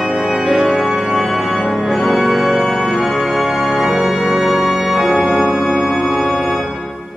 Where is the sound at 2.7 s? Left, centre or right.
Centre.